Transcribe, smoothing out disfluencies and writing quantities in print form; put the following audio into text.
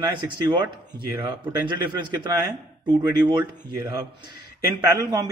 है 60 वॉट, ये रहा। पोटेंशियल डिफरेंस कितना है 220 वोल्ट, ये रहा। In parallel.